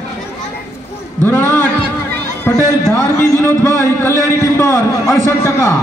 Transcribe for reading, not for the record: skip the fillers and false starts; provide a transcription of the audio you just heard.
ધોરણ 8 પટેલ ધાર્મી વિનોદભાઈ, કલ્યાણી ટિમ્બર, 68%.